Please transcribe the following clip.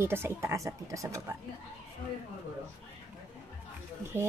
Dito sa itaas at dito sa baba. Okay.